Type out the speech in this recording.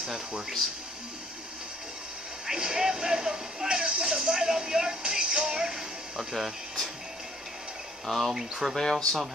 That works. I can't let those spiders put the bite on the RC car. Okay. Prevail somehow.